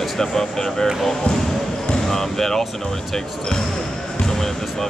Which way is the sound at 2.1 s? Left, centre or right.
Centre.